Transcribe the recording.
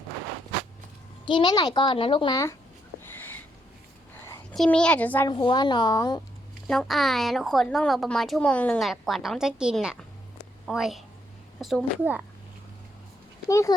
กินเม็ดไหนก่อนนะลูกนะ คลิปนี้อาจจะสั้นเพราะว่าน้องอายนะทุกคนต้องรอประมาณชั่วโมงหนึ่งอะกว่าน้องจะกินอะ โอ้ย มาซูมเพื่อ นี่คือ